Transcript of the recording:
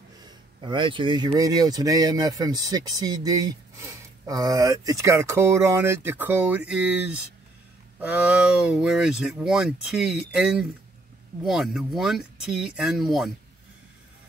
All right, so there's your radio. It's an AM FM 6 CD. It's got a code on it. The code is, oh, where is it? 1TN1. 1TN1.